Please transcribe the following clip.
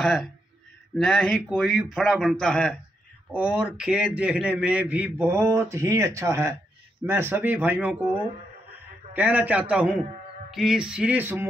है, न ही कोई फड़ा बनता है और खेत देखने में भी बहुत ही अच्छा है। मैं सभी भाइयों को कहना चाहता हूँ कि श्री।